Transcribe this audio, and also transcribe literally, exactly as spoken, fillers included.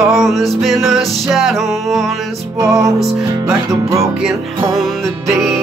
There's been a shadow on his walls, like the broken home the day.